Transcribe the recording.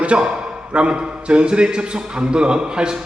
그죠? 그러면 전선의 접속 강도는 80.